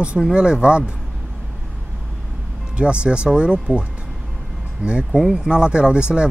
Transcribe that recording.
Construindo um elevado de acesso ao aeroporto, né? Na lateral desse elevado.